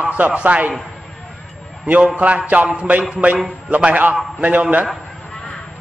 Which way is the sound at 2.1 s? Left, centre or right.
Right.